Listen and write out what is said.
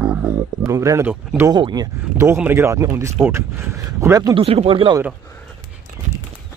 रहने दो, दो हो गई हैं, दो हमने गिरा दी on the spot. Khubaib तुम दूसरी को पकड़ के लाओ जरा।